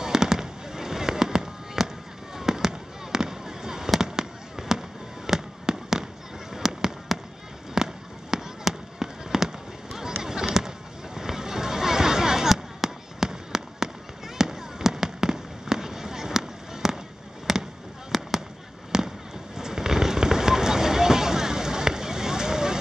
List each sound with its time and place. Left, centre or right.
0.0 s fireworks: centre
7.1 s fireworks: centre
7.7 s fireworks: centre
18.9 s fireworks: centre